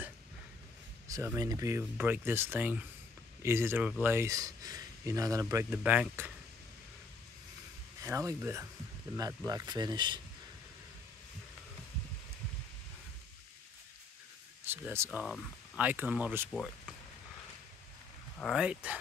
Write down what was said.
So I mean, if you break this thing, easy to replace. You're not gonna break the bank. And I like the matte black finish. So that's Icon Motorsport. All right.